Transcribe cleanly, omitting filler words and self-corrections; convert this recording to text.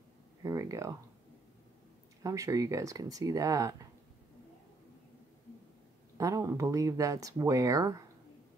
Here we go. I'm sure you guys can see that. I don't believe that's wear.